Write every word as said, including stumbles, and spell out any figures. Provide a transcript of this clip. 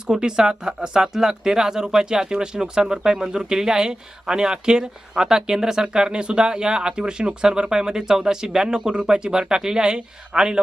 कोटी सात सात लाख तेरा हजार रुपयाची अतिवृष्टी नुकसान भरपाई मंजूर केलेली आहे. आणि अखेर आता केंद्र सरकारने सुद्धा या अतिवृष्टी नुकसान भरपाईमध्ये चौदाशे ब्याण्णव कोटी रुपयाची भर टाकलेली आहे आणि.